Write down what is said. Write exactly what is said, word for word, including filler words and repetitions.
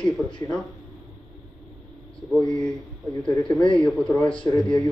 Reciproci, no? Se voi aiuterete me, io potrò essere di aiuto.